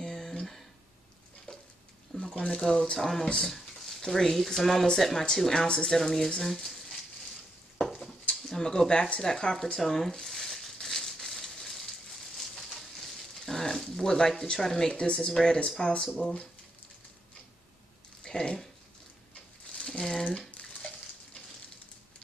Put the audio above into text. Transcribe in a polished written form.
And I'm going to go to almost 3 because I'm almost at my 2 ounces that I'm using. I'm going to go back to that Coppertone. I would like to try to make this as red as possible. Okay, and